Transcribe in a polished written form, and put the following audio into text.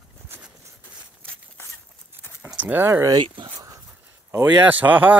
All right. Oh yes, haha,